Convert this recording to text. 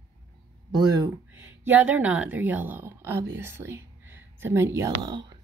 Blue. Yeah, they're not. They're yellow, obviously. So I meant yellow.